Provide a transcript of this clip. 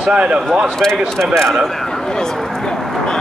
Side of Las Vegas, Nevada.